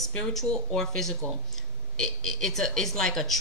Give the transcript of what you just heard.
Spiritual or physical. It's like a